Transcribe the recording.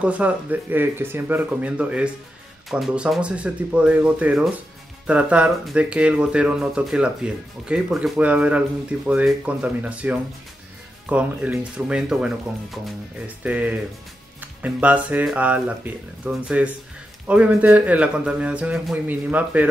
Cosa que siempre recomiendo es, cuando usamos ese tipo de goteros, tratar de que el gotero no toque la piel, ¿ok? Porque puede haber algún tipo de contaminación con el instrumento, bueno, con este envase a la piel. Entonces, obviamente la contaminación es muy mínima, pero